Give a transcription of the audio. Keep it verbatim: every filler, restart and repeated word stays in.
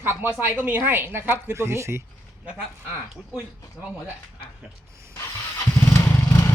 ขับมอไซค์ก็มีให้นะครับ คือตัวนี้ สี นะครับ อ่า อุ้ยระวังหัวด้วยอ่ะ